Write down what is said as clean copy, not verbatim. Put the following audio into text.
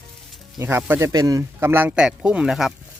นี่ครับก็จะเป็นกำลังแตกพุ่มนะครับ